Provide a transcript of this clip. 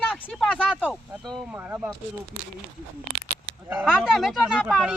નાખશી પાછા તો. આ તો મારા બાપે રોપી દીધી ચીકુડી. હા, તે અમે તો ના પાડી.